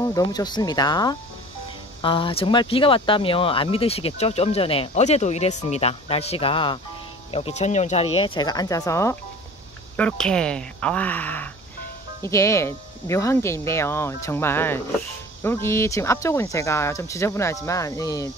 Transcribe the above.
너무 좋습니다. 아, 정말 비가 왔다면 안 믿으시겠죠? 좀 전에 어제도 이랬습니다. 날씨가. 여기 전용 자리에 제가 앉아서 이렇게, 와, 이게 묘한 게 있네요. 정말 여기 지금 앞쪽은 제가 좀 지저분하지만 이